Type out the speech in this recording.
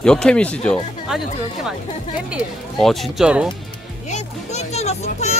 역캠이시죠? 아니요, 저 역캠 아니에요. 겜비. 어, 진짜로? 얘 그거 있잖아, 스타.